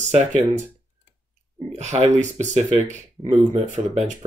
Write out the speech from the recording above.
Second highly specific movement for the bench press.